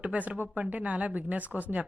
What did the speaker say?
పొట్టు పెసరపప్పు అంటే నాలా బిగినర్స్ కోసం.